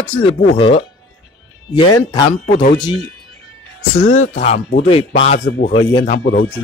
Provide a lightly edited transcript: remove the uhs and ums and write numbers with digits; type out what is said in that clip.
字不合，言谈不投机；磁场不对，八字不合，言谈不投机。